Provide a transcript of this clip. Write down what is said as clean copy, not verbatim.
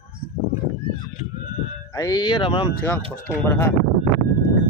Ai, ramram chinga kosto ong·baraha.